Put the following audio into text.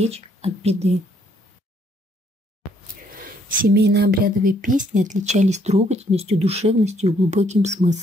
От беды. Семейно-обрядовые песни отличались трогательностью, душевностью и глубоким смыслом.